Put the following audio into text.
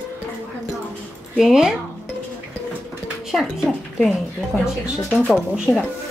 圆圆，下来下来，对，别管闲事，跟狗狗似的。